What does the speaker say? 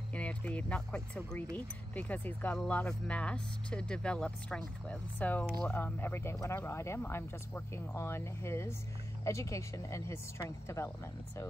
You have to be not quite so greedy because he's got a lot of mass to develop strength with. So every day when I ride him, I'm just working on his education and his strength development. So.